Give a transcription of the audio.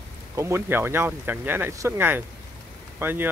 Có muốn hiểu nhau thì chẳng nhẽ lại suốt ngày coi như.